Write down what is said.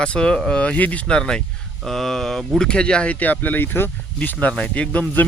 असं हे दिसणार नाही, बुडख्या जे आहे ते आपल्याला इथं दिसणार नाहीत. एकदम.